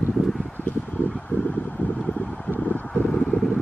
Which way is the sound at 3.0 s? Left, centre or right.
Centre.